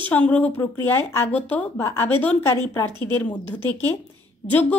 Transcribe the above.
সংগ্রহ প্রক্রিয়ায় আগত বা আবেদনকারী প্রার্থীদের মধ্য থেকে যোগ্য।